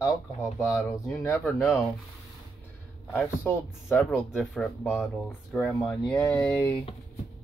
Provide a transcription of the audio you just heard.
Alcohol bottles, you never know. I've sold several different bottles. Grand Marnier.